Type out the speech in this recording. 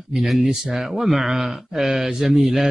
من النساء ومع زميلات.